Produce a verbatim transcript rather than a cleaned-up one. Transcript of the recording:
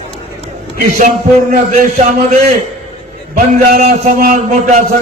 की संपूर्ण देशामध्ये बंजारा समाज मोठ्या.